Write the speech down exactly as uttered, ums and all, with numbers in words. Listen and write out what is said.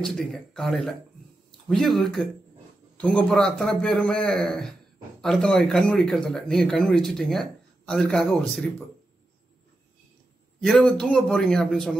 வச்சுட்டீங்க காலையில் உயிர் இருக்கு. தூங்க போகிற அத்தனை பேருமே அடுத்த நாள் கண் விழிக்கிறதில்ல, நீங்கள் கண் விழிச்சிட்டீங்க, அதற்காக ஒரு சிரிப்பு. இரவு தூங்க போகிறீங்க அப்படின்னு சொன்னால்.